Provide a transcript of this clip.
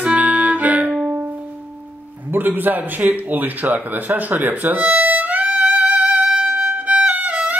Mi, re. Burada güzel bir şey oluşuyor arkadaşlar. Şöyle yapacağız.